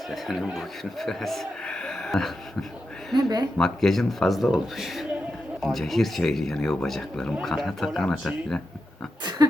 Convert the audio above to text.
Senin bugün biraz Ne be? Makyajın fazla olmuş. Cayır cayır yanıyor bacaklarım, kanata kanata filan.